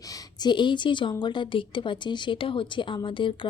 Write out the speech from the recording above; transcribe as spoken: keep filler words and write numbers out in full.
যে এই যে জঙ্গলটা দেখতে পাচ্ছেন সেটা হচ্ছে আমাদের।